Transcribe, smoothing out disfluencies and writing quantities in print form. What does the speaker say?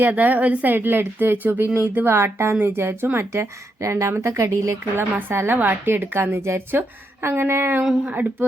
അത് ഒരു സൈഡിൽ എടുത്ത് വെച്ചു. പിന്നെ ഇത് വാട്ടാന്ന് വിചാരിച്ചു. മറ്റേ രണ്ടാമത്തെ കടിയിലേക്കുള്ള മസാല വാട്ടിയെടുക്കാമെന്ന് വിചാരിച്ചു. അങ്ങനെ അടുപ്പ്